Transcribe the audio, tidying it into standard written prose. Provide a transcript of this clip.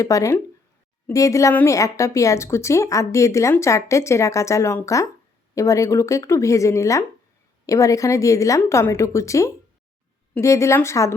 পারেন। দিয়ে দিলাম আমি একটা পেঁয়াজ কুচি আর দিয়ে দিলাম 4টে চেরা কাঁচা লঙ্কা। এবার এগুলোকে একটু ভেজে নিলাম। এবার এখানে দিয়ে দিলাম টমেটো কুচি, দিয়ে দিলাম স্বাদ।